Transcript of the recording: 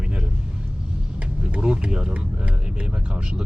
Sevinirim. Gurur duyarım. Emeğime karşılık.